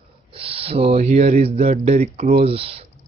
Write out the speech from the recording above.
So here is the Derrick Rose.